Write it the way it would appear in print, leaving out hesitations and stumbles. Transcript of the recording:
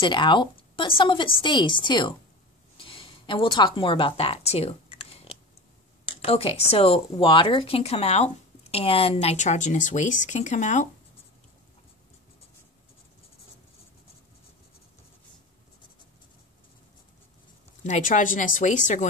Out, but some of it stays too. And we'll talk more about that too. Okay, so water can come out and nitrogenous waste can come out. Nitrogenous wastes are going